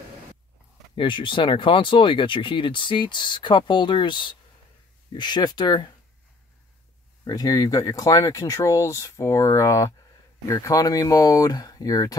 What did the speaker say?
Here's your center console. You got your heated seats, cup holders, your shifter. Right here you've got your climate controls for your economy mode, your